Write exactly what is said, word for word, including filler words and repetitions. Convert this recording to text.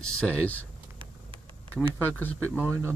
Says, can we focus a bit more in on